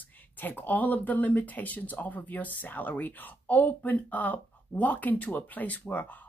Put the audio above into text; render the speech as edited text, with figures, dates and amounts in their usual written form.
Take all of the limitations off of your salary. Open up, walk into a place where